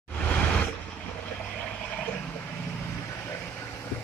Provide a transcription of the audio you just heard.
(no speech)